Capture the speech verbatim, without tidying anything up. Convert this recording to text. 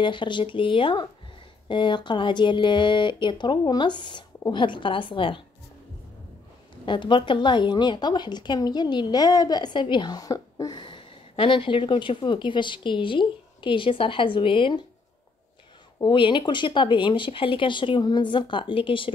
خرجت ليا قرعه ديال ايطرو ونص، وهاد القرعة صغيرة. تبارك الله، يعني عطا واحد الكمية اللي لا باس بها. أنا نحلو لكم تشوفوه كيفاش كيجي، كيجي صراحة زوين، ويعني كلشي طبيعي، ماشي بحال اللي كنشريوه من الزنقة اللي كيشريو.